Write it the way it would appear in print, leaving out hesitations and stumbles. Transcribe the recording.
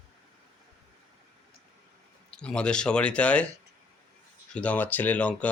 আমাদের সবারই তাই, শুধু আমার ছেলে লঙ্কা।